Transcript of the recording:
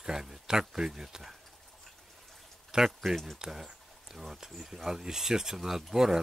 Так принято. Так принято. Вот. Естественно, отбора.